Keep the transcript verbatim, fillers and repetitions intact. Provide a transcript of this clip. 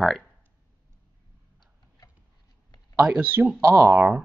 I assume R.